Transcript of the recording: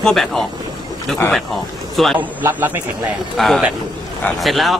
ขั้วแบตออกดึงขั้วแบตออก ส่วนรัดไม่แข็งแรงขั้วแบตหลุดเสร็จแล้ว